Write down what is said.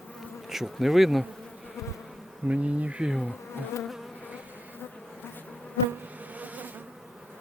Чорт, не видно. Мені ніфіга.